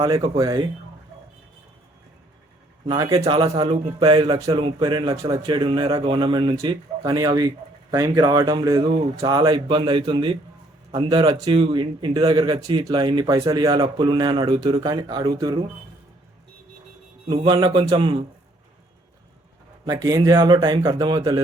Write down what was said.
రాలేకపోయాయి. నాకే చాలాసార్లు 35 లక్షలు, 32 లక్షలు వచ్చేవి ఉన్నాయిరా గవర్నమెంట్ నుంచి, కానీ అవి టైంకి రావడం లేదు. చాలా ఇబ్బంది అవుతుంది. అందరు వచ్చి ఇంటి దగ్గరకు వచ్చి ఇట్లా ఇన్ని పైసలు ఇవ్వాలి, అప్పులు ఉన్నాయని అడుగుతుర్రు. కానీ అడుగుతుర్రు. నువ్వన్నా కొంచెం నాకేం చేయాలో టైంకి అర్థమవుతలేదు.